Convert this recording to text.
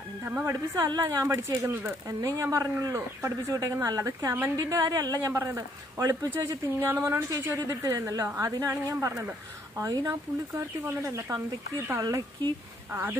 എന്റെ അമ്മ പഠിപ്പിച്ചതല്ല ഞാൻ പഠിച്ചേക്കുന്നത് എന്നേ ഞാൻ പറഞ്ഞുള്ളൂ. പഠിപ്പിച്ചു വിട്ടേക്കുന്നതല്ല, അത് കമൻറ്റിന്റെ കാര്യമല്ല ഞാൻ പറഞ്ഞത്. ഒളിപ്പിച്ച് വെച്ച് തിന്നാന്ന് പറഞ്ഞോണ്ട് ചേച്ചി ഒരു ഇതിട്ടിരുന്നല്ലോ, അതിനാണ് ഞാൻ പറഞ്ഞത്. അതിനാ പുള്ളിക്കാരത്തി വന്നിട്ട് എന്നെ തന്തയ്ക്ക് തള്ളയ്ക്ക് അത്.